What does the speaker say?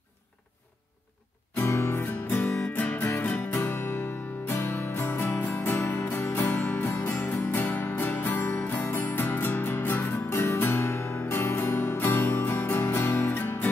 (no speech)